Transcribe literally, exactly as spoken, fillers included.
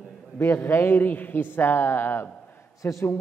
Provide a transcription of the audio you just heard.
Bighairi hisab. Sesungguhnya.